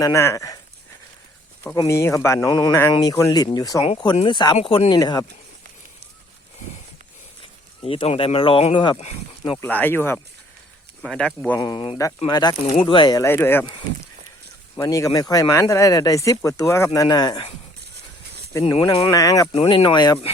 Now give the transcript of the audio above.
นานา เขาก็มีครับบ้านน้องนางมีคนหลิ่นอยู่สองคนหรือสามคนนี่นะครับ นี่ต้องได้มาลองด้วยครับ นกหลายอยู่ครับ มาดักบ่วงดักมาดักหนูด้วยอะไรด้วยครับ วันนี้ก็ไม่ค่อยหมานเท่าไหร่ได้10 กว่าตัวครับนานา เป็นหนูนางๆครับหนูน้อยๆครับ